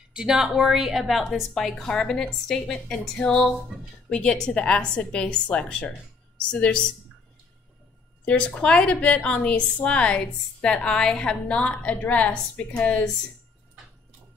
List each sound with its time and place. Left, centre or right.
0.1 s a woman's voice: centre
8.3 s a woman's voice: centre